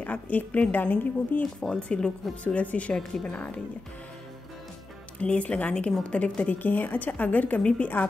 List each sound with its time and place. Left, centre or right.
0.0 s a woman's voice: left
1.4 s a woman's voice: centre
2.4 s speech: left
2.9 s a woman's voice: centre
3.3 s speech: left
5.2 s speech: left
6.6 s a woman's voice: left